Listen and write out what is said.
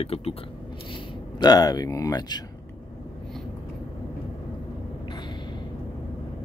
Тука. Дай бе, момече.